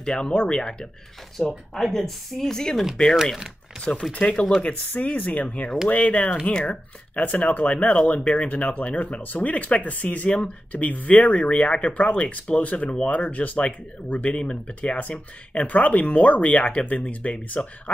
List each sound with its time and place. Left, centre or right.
0.0 s speech: centre
3.8 s speech: centre
14.4 s speech: centre
14.8 s speech: left